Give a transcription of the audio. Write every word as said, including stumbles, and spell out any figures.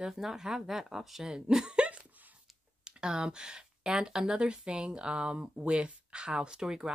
Does not have that option. um, and another thing um, with how StoryGraph